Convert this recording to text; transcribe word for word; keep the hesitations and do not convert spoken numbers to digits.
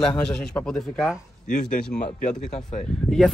Arranja a gente pra poder ficar. E os dentes pior do que café. E essa